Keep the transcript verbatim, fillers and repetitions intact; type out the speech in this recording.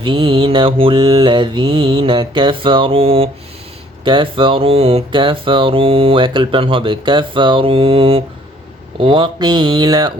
الذين কাফারু কাফারু কাফারু, এক আলিফ টান হবে, কাফারু। ওয়াকিলা।